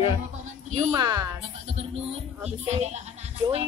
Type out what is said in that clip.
You must. How to say? Join.